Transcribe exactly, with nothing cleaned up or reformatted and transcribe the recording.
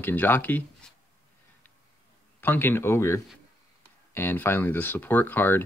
Jockey, Pumpkin Ogre, and finally the support card.